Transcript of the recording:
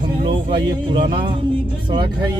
हम लोगों का ये पुराना सड़क है।